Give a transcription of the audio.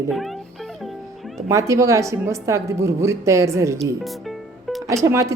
आहे. तर माती बघा अशी मस्त अगदी भुरभुरीत तयार झालेली आहे. अशा मातीत.